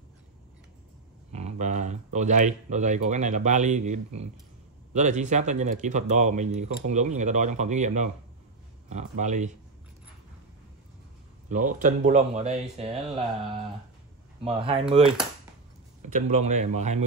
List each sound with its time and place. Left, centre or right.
1.3 s a sound: centre
2.1 s speech: right
11.4 s speech: right
14.4 s speech: centre